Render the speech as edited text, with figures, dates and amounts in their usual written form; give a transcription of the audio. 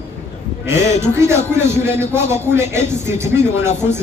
Tukija kule shuleni kwako kule 8 Street, mimi ni mwanafunzi.